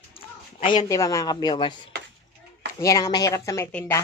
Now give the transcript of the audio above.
Ayun, di ba mga ka-viewers? Yan ang mahirap sa may tindahan.